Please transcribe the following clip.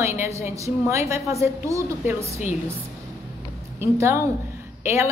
Mãe, né, gente? Mãe vai fazer tudo pelos filhos. Então, ela